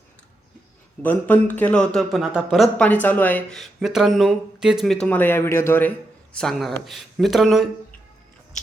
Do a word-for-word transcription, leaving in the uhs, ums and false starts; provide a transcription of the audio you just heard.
बंद पण केलं होतं, पण आता परत पाणी चालू आहे. मित्रांनो, तेच मी तुम्हाला या व्हिडिओद्वारे सांगणार आहे. मित्रांनो.